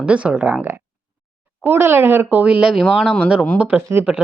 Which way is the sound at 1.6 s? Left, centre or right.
Right.